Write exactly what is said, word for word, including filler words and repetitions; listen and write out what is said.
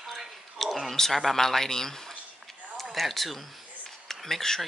Um, sorry about my lighting. That too. Make sure